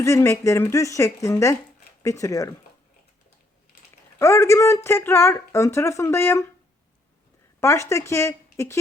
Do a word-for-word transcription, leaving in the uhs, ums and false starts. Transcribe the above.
İlmeklerimi düz şeklinde bitiriyorum. Örgümün tekrar ön tarafındayım. Baştaki iki.